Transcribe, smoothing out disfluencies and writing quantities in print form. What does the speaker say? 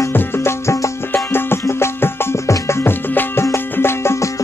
(no speech)